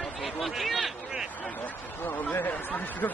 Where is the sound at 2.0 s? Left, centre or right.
Left.